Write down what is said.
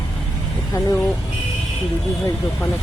এখানেও দিদিভাই দোকান।